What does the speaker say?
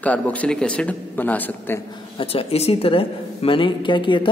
Carboxylic acid बना सकते हैं। अच्छा, इसी तरह मैंने क्या किया था?